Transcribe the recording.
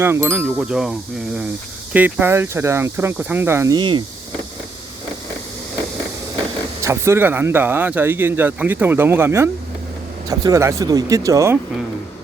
거는 요거죠. K8 차량 트렁크 상단이 잡소리가 난다. 자, 이게 이제 방지턱을 넘어가면 잡소리가 날 수도 있겠죠.